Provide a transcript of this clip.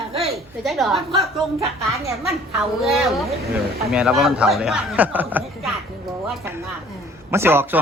เฮ้ย เดี๋ยวจักดอก มันก็ตรงสการเนี่ยมันเผาแล้ว เออแม่เราว่ามันเฒ่าแล้ว จัดบอกว่าฉันน่ะ มันสิออกช่วง